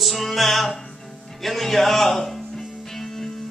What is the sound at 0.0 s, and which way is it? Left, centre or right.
Music, centre.